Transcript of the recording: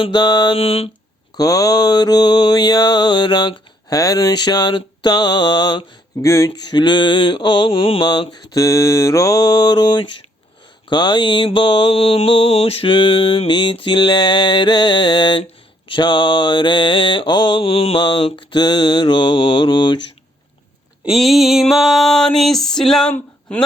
Koruyarak her şartta güçlü olmaktır oruç. Kaybolmuş ümitlere çare olmaktır oruç. İman, İslam.